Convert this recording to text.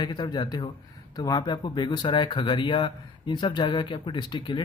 की तरफ जाते हो तो वहाँ पे आपको बेगूसराय, खगड़िया, इन सब जगह के आपको डिस्ट्रिक्ट के लिए।